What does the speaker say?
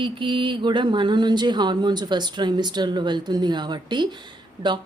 కూడా మన నుంచి హార్మోన్స్ ఫస్ట్ ట్రైమిస్టర్లో వెళ్తుంది కాబట్టి.